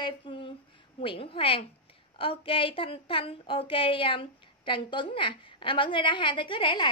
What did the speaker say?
Nguyễn Hoàng, ok Thanh Thanh, ok Trần Tuấn nè. Mọi người đặt hàng thì cứ để lại.